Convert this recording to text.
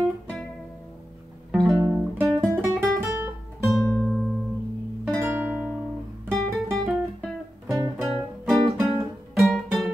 (no speech)